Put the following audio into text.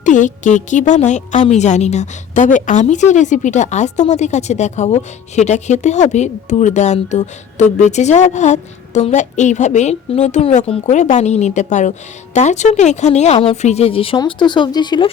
দিয়ে কে কী বানায় আমি জানি না, তবে আমি যে রেসিপিটা আজ তোমাদের কাছে দেখাবো সেটা খেতে হবে দুর্দান্ত। তো বেঁচে যাওয়া ভাত তোমরা এইভাবে নতুন রকম করে বানিয়ে নিতে পারো। তার জন্য এখানে আমার ফ্রিজে যে সমস্ত সবজি ছিল।